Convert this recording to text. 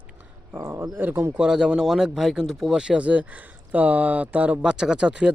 এরকম করা যাবে না। অনেক ভাই কিন্তু প্রবাসী আছে, তা তার বাচ্চা কাচ্চা থুয়ে।